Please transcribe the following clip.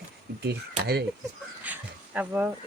Abo.